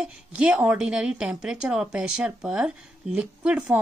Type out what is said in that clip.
ये ordinary temperature और pressure पर लिक्विड फॉर्म।